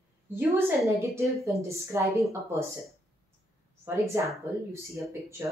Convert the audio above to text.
Use a negative when describing a person. For example, you see a picture.